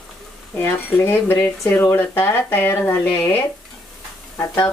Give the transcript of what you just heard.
हे आपले ब्रेडचे रोल आता तयार झाले आहेत. आता.